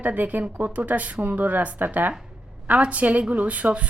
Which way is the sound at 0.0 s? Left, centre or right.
Right.